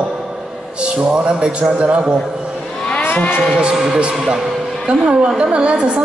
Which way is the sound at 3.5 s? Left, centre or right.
Right.